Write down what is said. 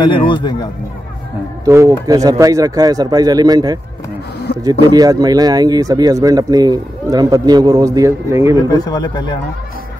पहले रोज देंगे आदमी को। तो सरप्राइज रखा है, सरप्राइज एलिमेंट है। तो जितनी भी आज महिलाएं आएंगी सभी हस्बैंड अपनी धर्मपत्नियों को रोज दिए लेंगे। बिल्कुल पैसे वाले पहले आना।